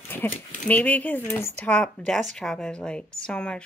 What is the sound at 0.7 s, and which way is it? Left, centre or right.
A woman's voice, centre.